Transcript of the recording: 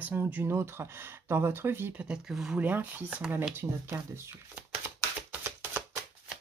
Ou d'une autre dans votre vie. Peut-être que vous voulez un fils. On va mettre une autre carte dessus.